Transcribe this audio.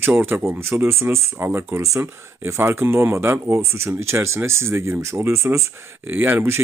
Ortak olmuş oluyorsunuz. Allah korusun. Farkında olmadan o suçun içerisine siz de girmiş oluyorsunuz. Yani bu şekilde.